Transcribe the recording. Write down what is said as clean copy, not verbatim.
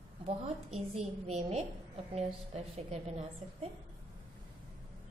बहुत easy way में अपने उस पर फिगर बना सकते हैं।